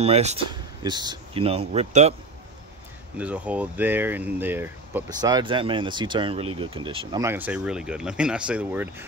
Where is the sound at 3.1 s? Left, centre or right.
Centre; by 7.2 s right.